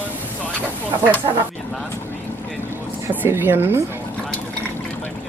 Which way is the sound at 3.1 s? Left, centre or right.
Right.